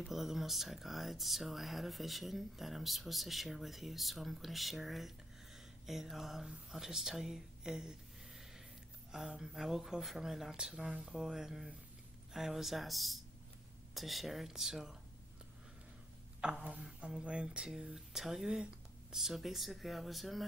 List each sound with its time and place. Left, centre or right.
0.0 s speech: centre
16.3 s a sound: centre
17.1 s speech: right; by 20.4 s centre